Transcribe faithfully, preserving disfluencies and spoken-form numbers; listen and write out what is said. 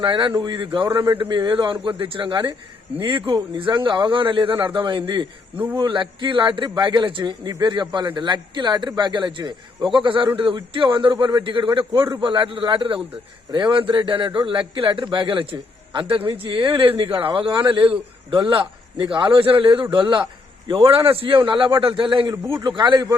నాయన నువ్వు ఇది గవర్నమెంట్ మేము ఏదో అనుకొని తెచ్చినాం కానీ నీకు నిజంగా అవగాహన లేదని అర్థమైంది. నువ్వు లక్కీ లాటరీ భాగ్యలక్ష్మి, నీ పేరు చెప్పాలంటే లక్కీ లాటరీ భాగ్యలక్ష్మి. ఒక్కొక్కసారి ఉంటుంది ఉట్టిగా వంద రూపాయలు పెట్టి టికెట్ కొంటే కోటి రూపాయల లాటరీ లాటరీ తగులుతుంది. రేవంత్ రెడ్డి అనేటోడు లక్కీ లాటరీ భాగ్యలక్ష్మి, అంతకు మించి ఏమి లేదు. నీకు ఆడ అవగాహన లేదు, డొల్లా. నీకు ఆలోచన లేదు, డొల్లా. ఎవడైనా సీఎం నల్లబట్టలు, తెల్లంగిలు, బూట్లు కాలేజీ.